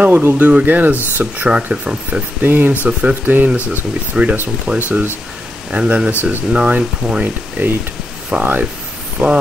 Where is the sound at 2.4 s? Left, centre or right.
Right.